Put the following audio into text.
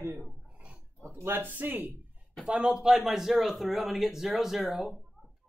Do? Let's see. If I multiplied my 0 through, I'm going to get 0, 0.